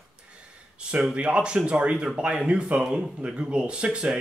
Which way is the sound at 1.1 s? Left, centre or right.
Right.